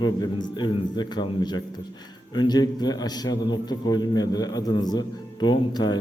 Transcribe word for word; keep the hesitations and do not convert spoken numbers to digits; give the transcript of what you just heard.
Probleminiz elinizde kalmayacaktır. Öncelikle aşağıda nokta koyduğum yerlere adınızı, doğum tarihinizi,